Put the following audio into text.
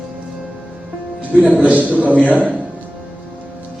It's been a pleasure to come here.